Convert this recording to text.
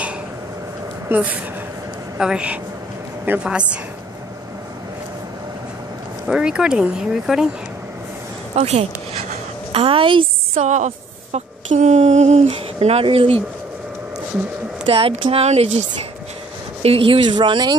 Move over. I'm gonna pause. We're recording. You're recording? Okay. I saw a fucking, not really bad clown. It just, he was running.